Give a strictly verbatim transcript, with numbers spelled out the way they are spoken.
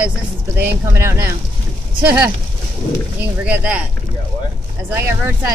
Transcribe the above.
Assistance, but they ain't coming out now. You can forget that. You got what? As I got roadside.